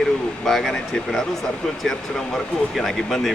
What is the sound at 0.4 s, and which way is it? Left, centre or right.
Speech, centre.